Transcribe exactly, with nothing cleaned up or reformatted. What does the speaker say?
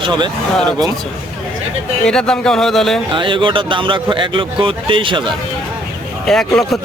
হবে এরকম। এটার দাম কেমন হবে তাহলে? আহ, এগোটার দাম রাখবো এক লক্ষ তেইশ হাজার। এক লক্ষ।